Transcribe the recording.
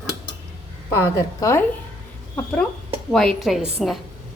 பாகற்காய், அப்புறம் ஒயிட் ரைஸுங்க.